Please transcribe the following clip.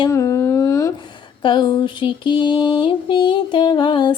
Kaushiki.